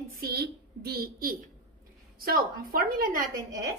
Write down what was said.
C, D, E. So, ang formula natin is